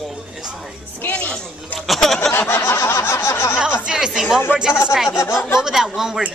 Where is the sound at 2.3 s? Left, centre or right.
Left.